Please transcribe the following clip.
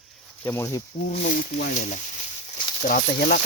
त्यामुळे हे पूर्ण ऊस वाळलेला आहे. तर आता ह्याला.